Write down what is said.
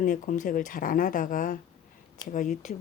검색을 잘 안 하다가 제가 유튜브.